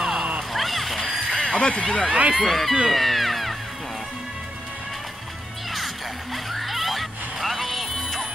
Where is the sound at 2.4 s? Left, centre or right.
Centre.